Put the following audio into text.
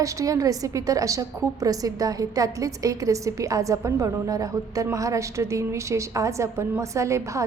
Maharashtrian recipe तर अशा खूप प्रसिद्ध आहेत, त्यातलीच एक रेसिपी आज आपण बनवणार आहोत. तर महाराष्ट्र दिन विशेष आज आपण मसाले भात.